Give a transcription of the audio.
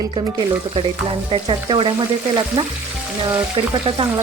कमी केलं होतं कढईतलं आणि त्याच्यात तेवढ्यामध्ये तेलात ना कढीपत्ता चांगला.